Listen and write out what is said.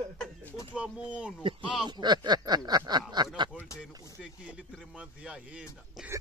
U twa munhu a ku, "Ah, wena Golden u tekile 3 months ya hina."